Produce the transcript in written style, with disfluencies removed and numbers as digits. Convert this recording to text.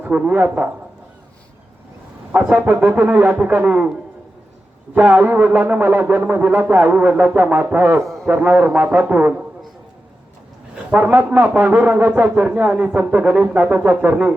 सोनियाचा. अशा पद्धतीने या ठिकाणी ज्या आई वडिलांना मला जन्म दिला त्या आई वडिलाच्या माथा चरणावर माथा ठेवून परमात्मा पांडुरंगाच्या चरणी आणि संत गणेशनाथाच्या चरणी.